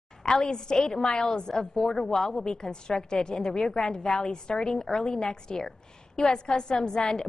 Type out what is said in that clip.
At least 8 miles of border wall will be constructed in the Rio Grande Valley starting early next year. U.S. Customs and